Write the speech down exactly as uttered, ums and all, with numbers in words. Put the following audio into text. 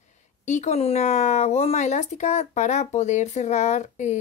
Y con una goma elástica para poder cerrar eh,